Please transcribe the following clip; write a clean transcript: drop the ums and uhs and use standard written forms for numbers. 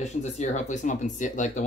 This year, hopefully some up in like the